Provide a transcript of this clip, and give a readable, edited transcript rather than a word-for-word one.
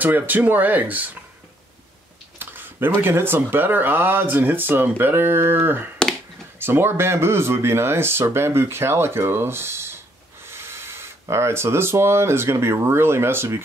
So we have two more eggs. Maybe we can hit some better odds and hit some better... Some more bamboos would be nice, or bamboo calicos. All right, so this one is going to be really messy.